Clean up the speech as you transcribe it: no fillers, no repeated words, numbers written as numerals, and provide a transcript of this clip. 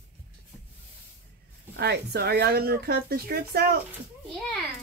Alright, so are y'all gonna cut the strips out? Yeah.